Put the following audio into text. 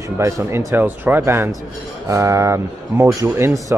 Based on Intel's Triband module inside.